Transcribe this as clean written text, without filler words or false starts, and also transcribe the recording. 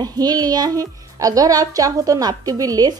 नहीं लिया है। अगर आप चाहो तो नाप के भी ले।